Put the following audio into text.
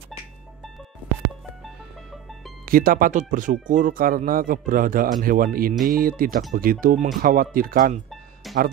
Kita patut bersyukur karena keberadaan hewan ini tidak begitu mengkhawatirkan.